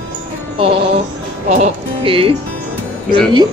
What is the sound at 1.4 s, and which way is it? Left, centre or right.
Speech, right.